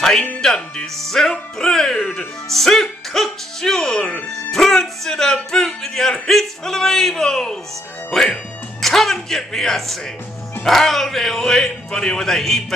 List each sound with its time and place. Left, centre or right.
0.4 s speech: centre
2.0 s speech: left
2.5 s a man's voice: centre